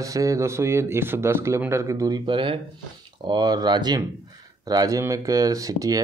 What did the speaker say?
से दोस्तों ये 110 किलोमीटर की दूरी पर है। और राजिम एक सिटी है।